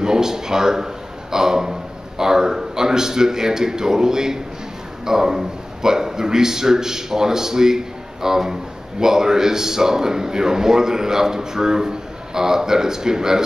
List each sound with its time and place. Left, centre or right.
0.0 s a man's voice: centre